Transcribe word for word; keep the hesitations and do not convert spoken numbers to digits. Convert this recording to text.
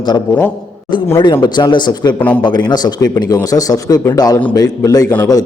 தரப்போகிறோம். அதுக்கு முன்னாடி நம்ம சேனலை சப்ஸ்கிரைப் பண்ணாமல் பார்க்குறீங்கன்னா சப்ஸ்கிரைப் பண்ணிக்கோங்க சார். சப்ஸ்கிரைப் பண்ணிட்டு ஆல்னு bell bell icon இருக்கும், அது.